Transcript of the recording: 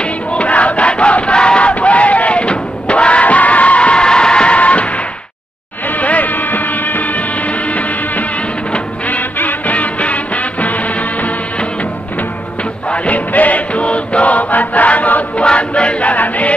Ninguna otra cosa puede igualar. Valiente susto pasamos cuando en la Alameda.